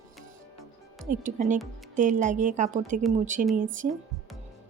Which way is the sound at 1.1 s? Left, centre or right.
Right.